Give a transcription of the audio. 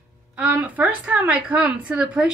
First time I come to the place.